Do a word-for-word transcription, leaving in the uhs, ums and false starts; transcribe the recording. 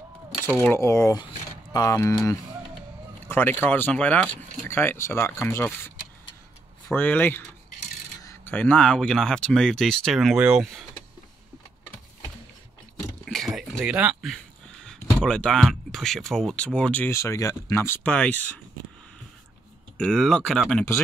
Tool or um, credit card or something like that. Okay, so that comes off freely. Okay, now we're gonna have to move the steering wheel. Okay, do that. Pull it down, push it forward towards you so you get enough space. Lock it up in a position.